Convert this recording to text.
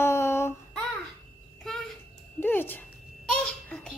Oh. Do it. Okay.